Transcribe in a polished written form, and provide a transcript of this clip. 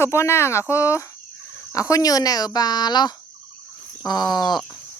Heubawr nar ngaq khoer nyeuv nae-euq ba lawr.